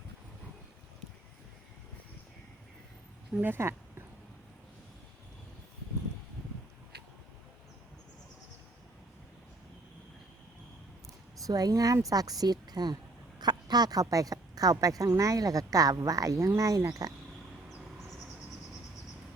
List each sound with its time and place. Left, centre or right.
3.4 s speech: right
11.4 s a woman's voice: right